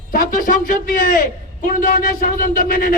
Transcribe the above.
ছাত্র সংসদ নিয়ে কোন ধরনের ষড়যন্ত্র মেনে।